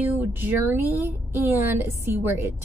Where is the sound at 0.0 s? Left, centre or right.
Right.